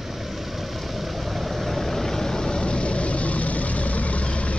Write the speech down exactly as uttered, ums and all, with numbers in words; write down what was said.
(no speech)